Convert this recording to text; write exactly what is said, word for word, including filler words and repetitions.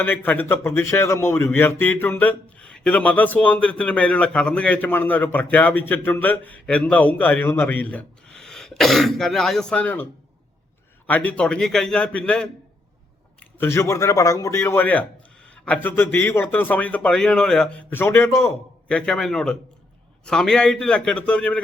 തന്നെ കടുത്ത പ്രതിഷേധം അവർ ഉയർത്തിയിട്ടുണ്ട്. ഇത് മതസ്വാതന്ത്ര്യത്തിന് മേലുള്ള കടന്നുകയറ്റമാണെന്ന് അവർ പ്രഖ്യാപിച്ചിട്ടുണ്ട്. എന്താവും കാര്യങ്ങളെന്ന് അറിയില്ല. കാരണം രാജസ്ഥാനാണ്. അടി തുടങ്ങിക്കഴിഞ്ഞാൽ പിന്നെ തൃശ്ശൂർ പൂരത്തിലെ പടക്കം പൊട്ടിക്കൽ പോലെയാ. അറ്റത്ത് തീ കൊളുത്തുന്ന സമയത്ത് പറയുകയാണ്, പറയാ, കൃഷ്ണൻകുട്ടി കേട്ടോ, കെ കെ മേനോട് സമയമായിട്ടില്ല, കെടുത്ത്. പിന്നെ.